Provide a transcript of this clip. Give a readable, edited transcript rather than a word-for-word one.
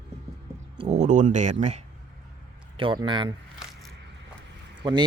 โอ้โดนแดดไหม จอดนาน วันนี้